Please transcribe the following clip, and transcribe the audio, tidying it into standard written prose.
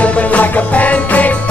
Like a pancake.